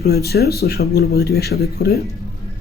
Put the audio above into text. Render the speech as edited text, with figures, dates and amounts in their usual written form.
রয়েছে, সো সবগুলো পজিটিভ একসাথে করে।